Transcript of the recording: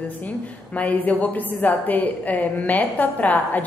Assim, mas eu vou precisar ter meta para